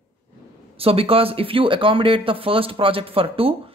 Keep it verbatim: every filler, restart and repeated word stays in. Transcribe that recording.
So because if you accommodate the first project for two,